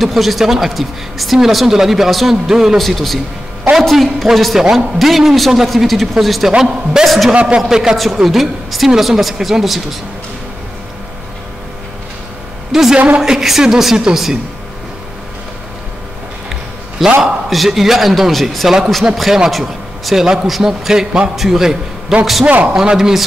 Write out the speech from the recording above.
De progestérone active, stimulation de la libération de l'ocytocine. Anti-progestérone, diminution de l'activité du progestérone, baisse du rapport P4 sur E2, stimulation de la sécrétion d'ocytocine. Deuxièmement, excès d'ocytocine. Là, il y a un danger, c'est l'accouchement prématuré. C'est l'accouchement prématuré. Donc, soit on administre